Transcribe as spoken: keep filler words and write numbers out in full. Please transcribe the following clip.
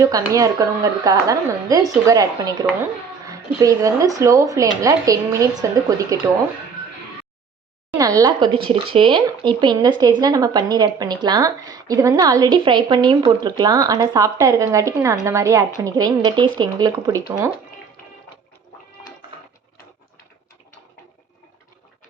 கம்மியாக இருக்கணுங்கிறதுக்காக தான் நம்ம வந்து சுகர் ஆட் பண்ணிக்கிறோம். இப்போ இது வந்து ஸ்லோ ஃப்ளேமில் டென் மினிட்ஸ் வந்து கொதிக்கட்டும். நல்லா கொதிச்சிருச்சு. இப்போ இந்த ஸ்டேஜில் நம்ம பன்னீர் ஆட் பண்ணிக்கலாம். இது வந்து ஆல்ரெடி ஃப்ரை பண்ணியும் போட்டிருக்கலாம். ஆனால் சாஃப்டாக இருக்கங்காட்டிக்கு நான் அந்த மாதிரியே ஆட் பண்ணிக்கிறேன். இந்த டேஸ்ட் எங்களுக்கு பிடிக்கும்.